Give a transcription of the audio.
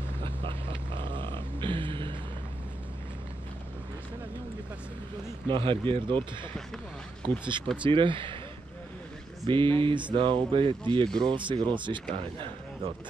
Nachher gehe ich dort kurz spazieren bis da oben die große, große Stein dort.